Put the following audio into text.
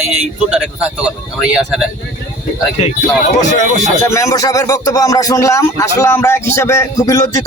এই চোরটার একটু স্বাস্থ্য করবেন, আমরা এই আশা রাখি। আচ্ছা, মেম্বার সাহেবের বক্তব্য আমরা শুনলাম। আসলে আমরা এক হিসাবে খুবই লজ্জিত।